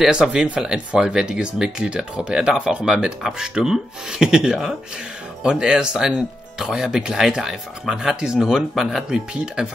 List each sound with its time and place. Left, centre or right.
0.0 s speech: centre
3.2 s speech: centre